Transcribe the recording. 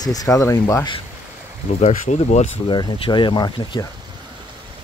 Essa escada lá embaixo. Lugar show de bola esse lugar, gente. Olha a máquina aqui, ó.